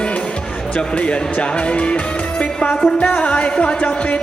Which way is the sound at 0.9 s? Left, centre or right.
Left.